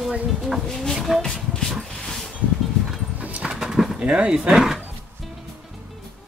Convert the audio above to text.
Yeah, you think?